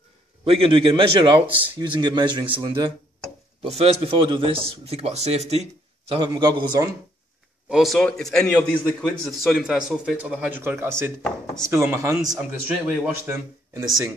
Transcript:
What you're going to do, you're going to measure out using a measuring cylinder. But first, before we do this, we think about safety. So I have my goggles on. Also, if any of these liquids, the sodium thiosulfate or the hydrochloric acid, spill on my hands, I'm going to straight away wash them in the sink.